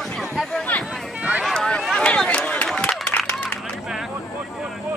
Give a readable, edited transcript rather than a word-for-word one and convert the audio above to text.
Everyone.